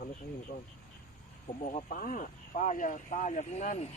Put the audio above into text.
ทำให้เขาเห็นก่อน ผมบอกว่าป้า ป้าอย่าเพิ่งนั่น